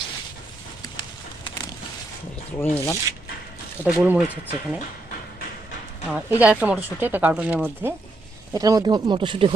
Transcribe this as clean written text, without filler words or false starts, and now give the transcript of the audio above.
তুলে নিলাম। এটা গোলমরিচ হচ্ছে এখানে। আর এই যে আরেকটা মটরশুঁটি, একটা কার্টুনের মধ্যে, এটার মধ্যে মটরশুঁটি।